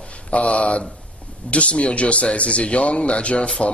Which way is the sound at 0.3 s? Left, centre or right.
Left.